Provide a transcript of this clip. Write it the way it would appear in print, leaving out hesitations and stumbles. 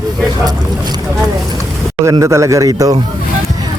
Maganda talaga rito.